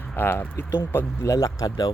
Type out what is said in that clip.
Itong paglalakad daw.